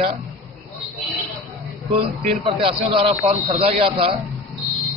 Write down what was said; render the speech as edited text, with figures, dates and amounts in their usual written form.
कुल 3 प्रत्याशियों द्वारा फॉर्म खरीदा गया था।